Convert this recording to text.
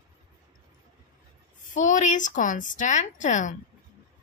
4 is constant term.